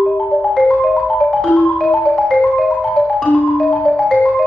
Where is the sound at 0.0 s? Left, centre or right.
Centre.